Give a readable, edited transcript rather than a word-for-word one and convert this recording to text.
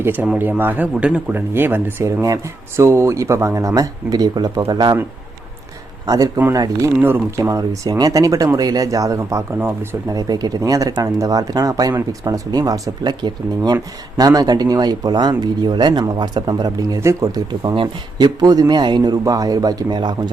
Notification மூலியமாக உடனுக்குடனேயே வந்து சேருங்க. ஸோ இப்போ வாங்க நாம வீடியோக்குள்ளே போகலாம். அதற்கு முன்னாடி இன்னொரு முக்கியமான ஒரு விஷயங்க, தனிப்பட்ட முறையில் ஜாதகம் பார்க்கணும் அப்படின்னு சொல்லிட்டு நிறைய பேர் கேட்டிருந்தீங்க. அதற்கான இந்த வாரத்துக்கான அப்பாயின்மெண்ட் ஃபிக்ஸ் பண்ண சொல்லி வாட்ஸ்அப்பில் கேட்டிருந்தீங்க. நாம கண்டினியூவாக இப்போலாம் வீடியோவில் நம்ம வாட்ஸ்அப் நம்பர் அப்படிங்கிறது கொடுத்துக்கிட்டு இருக்கோங்க. எப்போதுமே 500 ரூபாய் 1000 ரூபாய்க்கு மேலாகும்.